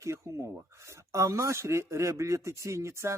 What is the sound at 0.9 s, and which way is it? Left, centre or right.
Speech, right.